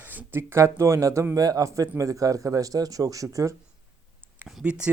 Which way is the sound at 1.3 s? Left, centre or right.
Right.